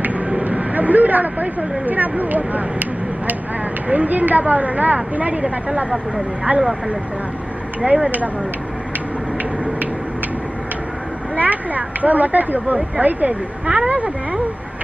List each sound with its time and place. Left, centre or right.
0.4 s speech: right
3.9 s speech: right
6.5 s speech: right
7.8 s speech: right
11.3 s speech: right
13.0 s speech: right